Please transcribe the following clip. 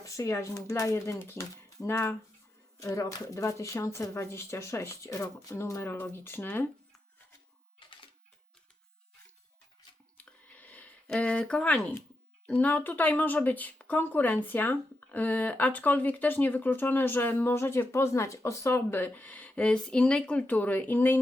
Przyjaźń dla jedynki na rok 2026, rok numerologiczny. Kochani, no tutaj może być konkurencja, aczkolwiek też niewykluczone, że możecie poznać osoby z innej kultury, innej